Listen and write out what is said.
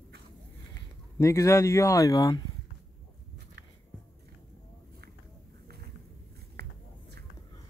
Ne güzel yiyor hayvan.